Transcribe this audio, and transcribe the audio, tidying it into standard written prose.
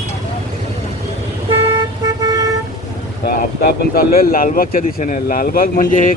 तर आता आपण चाललोय लालबागच्या दिशेने. लालबाग म्हणजे हे.